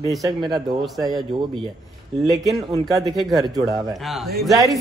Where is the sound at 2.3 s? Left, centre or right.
Centre.